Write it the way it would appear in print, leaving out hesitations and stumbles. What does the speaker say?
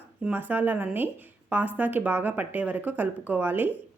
ఈ మసాలాలన్నీ పాస్తాకి బాగా పట్టే వరకు కలుపుకోవాలి.